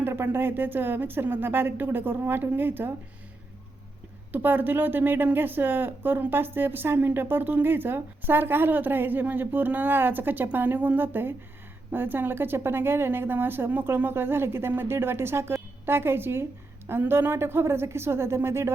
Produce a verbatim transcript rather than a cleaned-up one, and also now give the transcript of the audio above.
पांढरं पांढरं आहे त्याचं मिक्सरमधनं बारीक तुकडे करून वाटून घ्यायचं. तुपावर दिलं होतं, मीडियम गॅस करून पाच ते सहा मिनटं परतून घ्यायचं. सारखं हलवत राहायचे, म्हणजे पूर्ण नारळाचा कच्चापणा निघून जातं आहे. मग चांगलं कच्चेपणा गेले आणि एकदम असं मोकळं मोकळं झालं की त्यामध्ये दीड वाटी साखर टाकायची आणि दोन वाट्या खोबऱ्याचा किस होता, त्यामध्ये दीड.